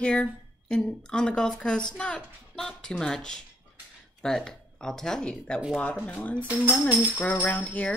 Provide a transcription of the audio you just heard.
Here on the Gulf Coast, not too much, but I'll tell you that watermelons and lemons grow around here.